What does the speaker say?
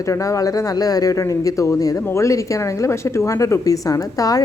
അത് വളരെ നല്ല കാര്യമായിട്ടാണ് എനിക്ക് തോന്നിയത്. മുകളിലിരിക്കാനാണെങ്കിൽ പക്ഷേ 200 റുപ്പീസാണ്. താഴെ.